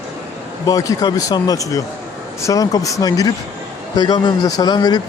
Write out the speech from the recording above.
Baki Kabristanı'nda açılıyor. Selam kapısından girip Peygamberimize selam verip